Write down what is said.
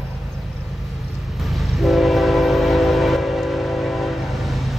(no speech)